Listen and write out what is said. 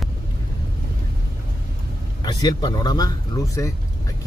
Así el panorama luce aquí.